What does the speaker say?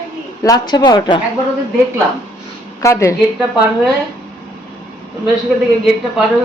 লাচ্ছা পরোটা। একবার ওদের দেখলাম। কাদের? গেটটা পার হয়ে, তোমরা সেখান থেকে গেটটা পার হয়ে।